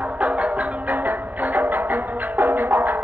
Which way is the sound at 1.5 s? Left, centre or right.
Right.